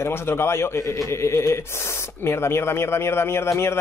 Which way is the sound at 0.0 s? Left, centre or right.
Left.